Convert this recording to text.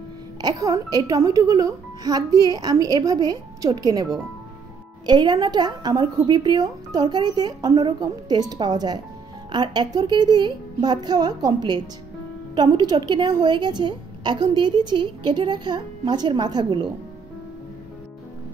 এখন এই টমেটোগুলো হাত দিয়ে আমি এভাবে চটকে নেব। এই রান্নাটা আমার খুবই প্রিয়, তরকারিতে অন্যরকম টেস্ট পাওয়া যায়। আর এক তরকারি দিয়ে ভাত খাওয়া কমপ্লিট। টমেটো চটকে নেওয়া হয়ে গেছে। এখন দিয়ে দিচ্ছি কেটে রাখা মাছের মাথাগুলো।